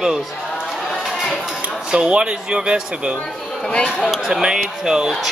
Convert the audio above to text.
So what is your vegetable? Tomato. Tomato.